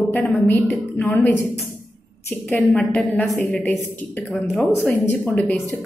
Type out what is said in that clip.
போட்டால் நம்ம மீட்டு non veg chicken மட்டன்லாம் செய்கிற டேஸ்ட்டுக்கு வந்துடும். ஸோ இஞ்சி பூண்டு பேஸ்ட்டு.